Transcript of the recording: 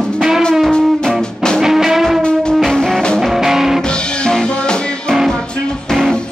Nothing in front of me but my 2 feet.